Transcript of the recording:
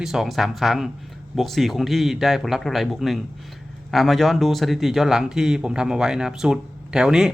ที่ 2 3 ครั้ง บวก 4 คงที่ได้ผลลัพธ์เท่าไหร่บวก1มาย้อนดูสถิติย้อนหลังที่ผมทำเอาไว้นะครับ สูตรแถวนี้